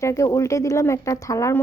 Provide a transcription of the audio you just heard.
এটাকে উল্টে দিলাম একটা থালার।